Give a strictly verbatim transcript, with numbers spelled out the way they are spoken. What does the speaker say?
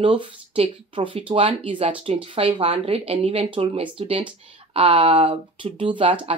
Know take profit one is at twenty-five hundred, and even told my student uh, to do that.